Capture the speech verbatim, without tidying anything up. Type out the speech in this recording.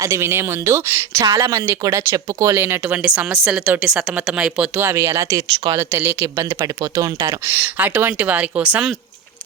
అది వినే ముందు చాలామంది కూడా చెప్పుకోలేనటువంటి సమస్యలతోటి సతమతమైపోతూ అవి ఎలా తీర్చుకోవాలో తెలియక ఇబ్బంది పడిపోతూ ఉంటారు. అటువంటి వారి కోసం.